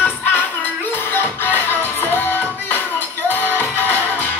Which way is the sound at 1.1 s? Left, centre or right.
Left.